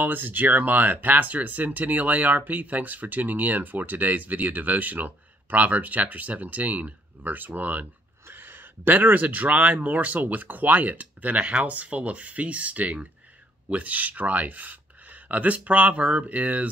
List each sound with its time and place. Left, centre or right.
0.0 s speech: right
8.3 s speech: right